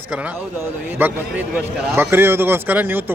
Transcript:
ಹೌದು, ಇದು ಬಕ್ರೀದ್ಗೋಸ್ಕರ. ಬಕ್ರೀದ್ಗೋಸ್ಕರ ನೀವು.